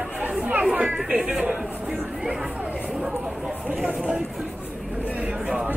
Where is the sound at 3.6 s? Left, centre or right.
Right.